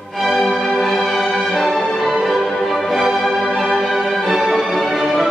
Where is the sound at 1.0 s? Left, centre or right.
Centre.